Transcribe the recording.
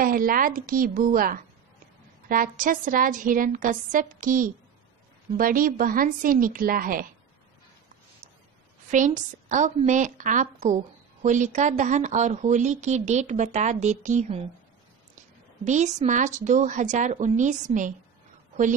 प्रहलाद की बुआ राक्षस राज हिरण्यकश्यप की बड़ी बहन से निकला है। फ्रेंड्स, अब मैं आपको होलिका दहन और होली की डेट बता देती हूँ। 20 मार्च 2019 में।